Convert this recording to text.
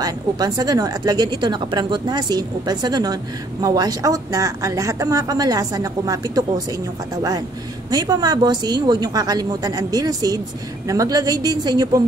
Upang sa ganon at lagyan ito ng kapranggot na asin upang sa ganon ma-wash out na ang lahat ng mga kamalasan na kumapit ko sa inyong katawan. Ngayon pa mga bossing, huwag niyong kakalimutan ang dill seeds na maglagay din sa inyo pong